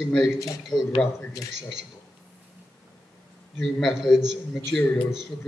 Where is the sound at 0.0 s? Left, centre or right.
Centre.